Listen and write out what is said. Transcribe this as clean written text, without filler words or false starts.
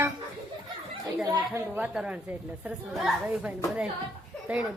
અત્યારે ઠંડુ વાતાવરણ છે એટલે સરસ મજાના રવિભાઈ ને બધા ત્રણે.